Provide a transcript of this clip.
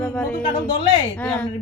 নতুন কাঁঠাল ধরলে তুই।